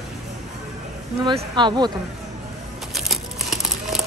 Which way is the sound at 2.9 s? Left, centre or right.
Centre.